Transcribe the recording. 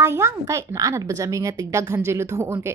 Kay naanad ba mi nga tigdaghan jud lutuon kay.